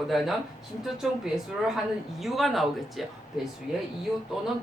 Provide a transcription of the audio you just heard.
보다는 침투층 배수를 하는 이유가 나오겠지. 배수의 이유 또는.